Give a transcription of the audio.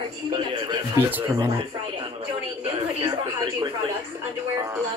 beats per minute. Donate new hoodies or hygiene products, underwear, gloves.